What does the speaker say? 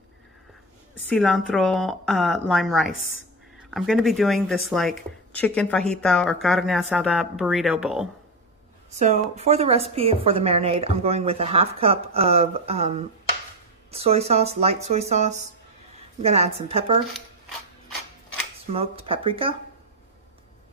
Cilantro lime rice. I'm going to be doing this like chicken fajita or carne asada burrito bowl. So for the recipe for the marinade, I'm going with a half cup of soy sauce, light soy sauce. I'm going to add some pepper, smoked paprika.